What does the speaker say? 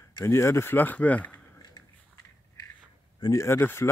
Wenn die Erde flach wäre, wenn die Erde flach